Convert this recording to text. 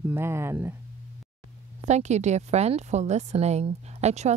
Man. Thank you, dear friend, for listening. I trust